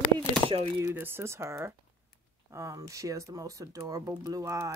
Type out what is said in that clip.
Let me just show you. This is her. She has the most adorable blue eyes.